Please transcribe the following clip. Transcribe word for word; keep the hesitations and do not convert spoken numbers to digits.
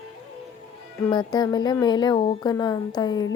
ಮತ್ತು ಆಮೇಲೆ ಮೇಲೆ ಹೋಗೋಣ ಅಂತ ಹೇಳಿ.